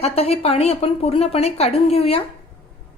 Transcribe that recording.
आता हे पाणी आपण पूर्णपणे काढून घेऊया.